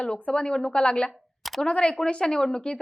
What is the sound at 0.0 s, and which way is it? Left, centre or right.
A woman's voice, left.